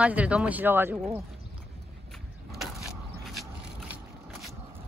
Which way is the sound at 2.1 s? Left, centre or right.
Centre.